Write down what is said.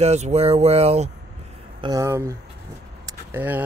Does wear well. And